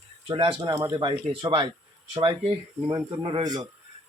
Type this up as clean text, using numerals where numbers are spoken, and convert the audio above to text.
চলে আসবেন আমাদের বাড়িতে সবাইকে নিমন্ত্রণ রইল।